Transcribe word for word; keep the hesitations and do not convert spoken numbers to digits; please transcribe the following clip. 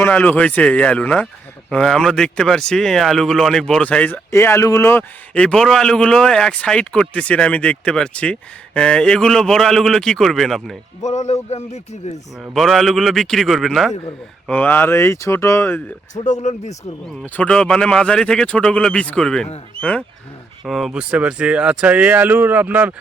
কেমন আলু হয়েছে এই আলু না? আহ, আমরা দেখতে পারছি এই আলুগুলো অনেক বড় সাইজ। এই আলুগুলো, এই বড় আলুগুলো এক সাইড করতেছেন আমি দেখতে পারছি। আহ, এগুলো বড় আলুগুলো কি করবেন আপনি? বড় লোক আমি বিক্রি করেছি। আহ, বড় আলুগুলো বিক্রি করবেন না? বিক্রি করবো। ও, আর এই ছোট? ছোটগুলো বীজ করবো। উম, ছোট মানে মাঝারি থেকে ছোটগুলো বীজ করবেন? হ্যাঁ, ও, বুঝতে পারছি। আচ্ছা, এই আলুর আপনার।